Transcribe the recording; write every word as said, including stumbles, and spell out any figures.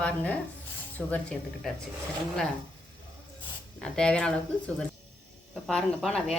பாருங்கள், சுகர் சேர்த்துக்கிட்டாச்சு, சரிங்களா? நான் தேவையான அளவுக்கு சுகர். இப்போ பாருங்கப்பா, நான் வே.